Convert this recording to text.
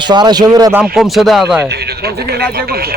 250 করে দাম কমছে দেওয়া যায়।